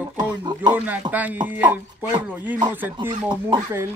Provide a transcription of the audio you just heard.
Con Jonathan y el pueblo y nos sentimos muy felices.